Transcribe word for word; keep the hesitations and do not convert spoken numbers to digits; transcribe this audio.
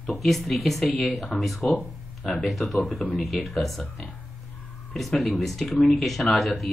तो किस तरीके से ये हम इसको बेहतर तौर पे कम्युनिकेट कर सकते हैं। फिर इसमें लिंग्विस्टिक कम्युनिकेशन आ जाती है।